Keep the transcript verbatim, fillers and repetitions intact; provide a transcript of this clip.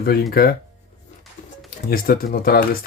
Ewelinkę. Niestety, no teraz jest.